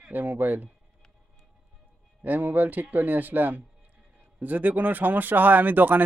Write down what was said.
এই মোবাইল ঠিক করে নিয়ে আসলাম। যদি কোনো সমস্যা হয় আমি দোকানে।